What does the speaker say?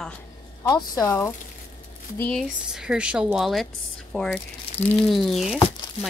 Also, these Herschel wallets for me,